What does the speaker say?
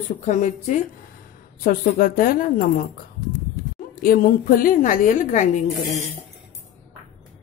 सूखा मिर्ची, सरसों का तेल, नमक। ये मूंगफली नारियल ग्राइंडिंग करेंगे।